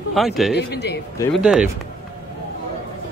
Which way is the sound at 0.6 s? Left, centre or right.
Left.